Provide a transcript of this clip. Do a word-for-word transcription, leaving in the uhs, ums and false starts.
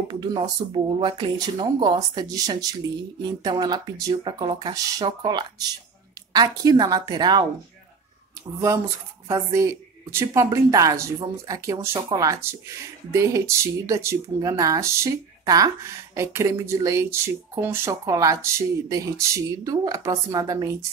Do nosso bolo, a cliente não gosta de chantilly, então ela pediu para colocar chocolate. Aqui na lateral, vamos fazer tipo uma blindagem. Vamos, aqui é um chocolate derretido, é tipo um ganache, tá? É creme de leite com chocolate derretido, aproximadamente.